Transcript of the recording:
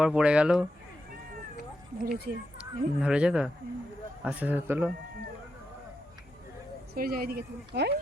আবার পড়ে গেল। ধরেছে। ধরেছে তো, আস্তে আস্তে তোলো। সরে যাও এদিকে তুমি।